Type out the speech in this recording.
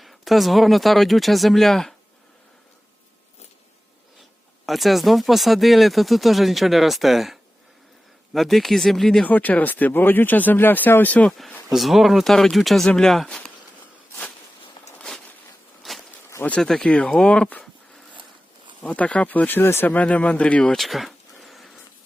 Та згорнута родюча земля. А це знов посадили, то тут теж нічого не росте. На дикій землі не хоче рости, бо родюча земля вся ось згорнута родюча земля. Оце такий горб. Отака получилася в мене мандрівочка.